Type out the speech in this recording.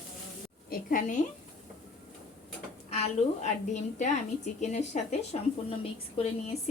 এখানে আলু আর ডিমটা আমি চিকেনের সাথে সম্পূর্ণ মিক্স করে নিয়েছি।